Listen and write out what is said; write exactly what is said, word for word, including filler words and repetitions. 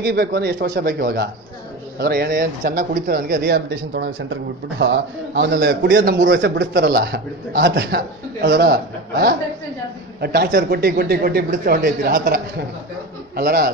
ತೆಗಿಬೇಕು ಅಂದ್ರೆ ಎಷ್ಟು ವರ್ಷ ಬೇಕು ಇವಾಗ? ಅದರ ಏನೇನು ಚೆನ್ನಾಗಿ ಕುಡಿತಾರೆ, ನನಗೆ ರಿಹ್ಯಾಬಿಲಿಟೇಷನ್ ತೊಗೊಳೋ ಸೆಂಟರ್ಗೆ ಬಿಟ್ಬಿಟ್ಟು ಅವನಲ್ಲಿ ಕುಡಿಯೋದನ್ನ ಮೂರು ವರ್ಷ ಬಿಡಿಸ್ತಾರಲ್ಲ ಆ ಥರ. ಅದರ ಟಾರ್ಚರ್ ಕೊಟ್ಟು ಕೊಟ್ಟು ಕೊಟ್ಟು ಬಿಡಿಸ್ತಾ ಹೊಂಟೈತೀರ ಆ ಥರ ಅಲ್ಲರ.